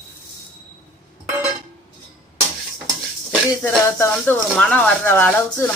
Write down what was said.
பெரிய சீரகத்தை வந்து ஒரு மணம் வர்ற அளவுக்கு.